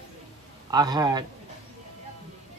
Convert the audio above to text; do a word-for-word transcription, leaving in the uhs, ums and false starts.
I had.